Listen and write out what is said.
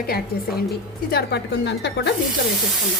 Add చేసేయండి. ఈ జారు పట్టుకుందంతా కూడా దీంట్లో వేసేసుకుందాం.